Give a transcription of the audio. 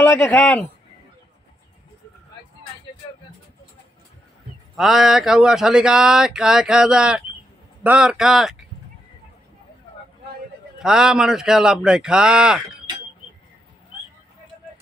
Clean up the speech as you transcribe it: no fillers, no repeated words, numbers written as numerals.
লাগে খান। আয় আয় কাউয়া শালিক আয়, খায় খা যাক, ধর খা, খা, মানুষ খেয়ে লাভ নাই, খা।